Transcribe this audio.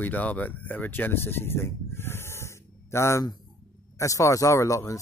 Weedar, but they're a Genesis thing. As far as our allotments